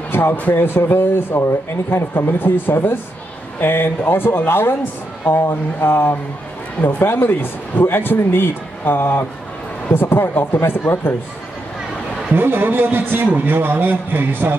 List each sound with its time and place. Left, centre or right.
0.1 s speech: left
12.4 s a man's voice: right